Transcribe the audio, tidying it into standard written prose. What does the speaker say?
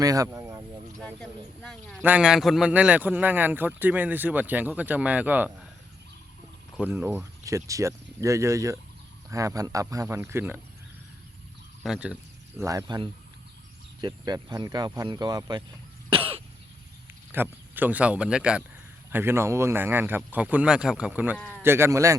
ไหมครับ หน้างานยัง เราจะมีหน้างาน หน้างานคนมันนั่นแหละคนหน้างานเขาที่ไม่ได้ซื้อบัตรแข่งเขาก็จะมาก็ คนโอ้เฉียดเฉียดเยอะเยอะเยอะ5,000 up 5,000ขึ้นอ่ะ น่าจะหลายพัน7-8,000 9,000ก็ว่าไป ครับช่วงเช้าบรรยากาศให้พี่น้องมาเบิ่งหน้างานครับ ขอบคุณมากครับ ขอบคุณมาก เจอกันมื้อแลง